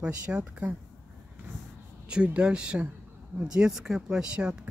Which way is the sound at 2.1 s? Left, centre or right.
Centre.